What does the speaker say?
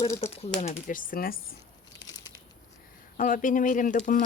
Da kullanabilirsiniz. Ama benim elimde bunlar.